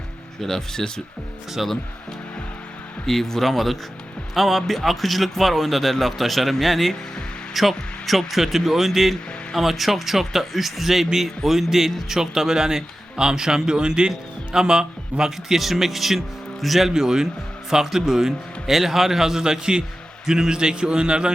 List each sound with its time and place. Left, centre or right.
0.4 s speech: centre
1.5 s speech: centre
3.1 s a man's voice: centre
16.9 s a man's voice: centre